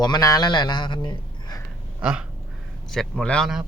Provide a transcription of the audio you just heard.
มานานแล้วแหละนะคันนี้ อ่ะ เสร็จหมดแล้วนะครับ